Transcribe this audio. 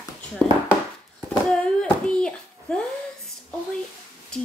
So the first idea.